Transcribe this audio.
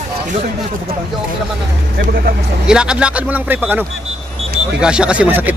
Ilutin ko ito pagkatapos. Ilakad-lakad mo lang, pre, pag ano. Higa siya kasi masakit.